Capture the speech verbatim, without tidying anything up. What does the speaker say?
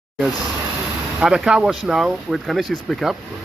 Yes. At the car wash now with Kaneshi's pickup.